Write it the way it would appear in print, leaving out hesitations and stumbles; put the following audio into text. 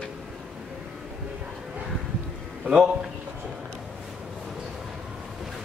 Hello.